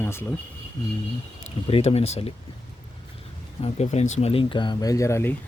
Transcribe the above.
అసలు విపరీతమైన చలి. ఓకే ఫ్రెండ్స్, మళ్ళీ ఇంకా బయలుదేరాలి.